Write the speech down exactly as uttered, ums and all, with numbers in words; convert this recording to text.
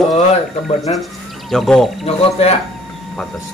Oh, eta bener. Nyogok. Nyogok ya. Pantes.